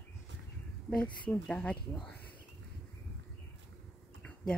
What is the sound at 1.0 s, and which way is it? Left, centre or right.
Speech, left.